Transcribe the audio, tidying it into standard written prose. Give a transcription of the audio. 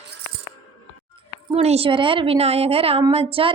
Muneeswarar, Vinayagar, Ammachar.